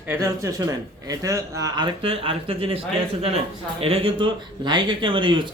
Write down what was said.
এটা হচ্ছে, শোনেন, এটা আরেকটা জিনিস কি আছে জানেন, এটা কিন্তু লাইকা ক্যামেরা ইউজ।